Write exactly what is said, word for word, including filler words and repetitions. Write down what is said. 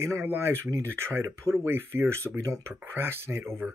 In our lives, we need to try to put away fear so that we don't procrastinate over